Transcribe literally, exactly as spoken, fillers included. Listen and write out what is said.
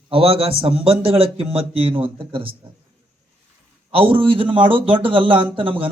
ಅವಾಗ ಸಂಬಂಧಗಳ ಕಿಮ್ಮತ್ತೇನು ಅಂತ ಕಲಿಸ್ತಾರೆ. ಅವರು ಇದನ್ನು ಮಾಡೋದು ದೊಡ್ಡದಲ್ಲ ಅಂತ ನಮ್ಗೆ.